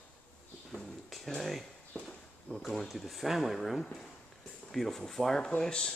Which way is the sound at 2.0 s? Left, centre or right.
Centre.